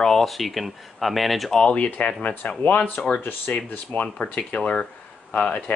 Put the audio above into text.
All, so you can manage all the attachments at once or just save this one particular attachment.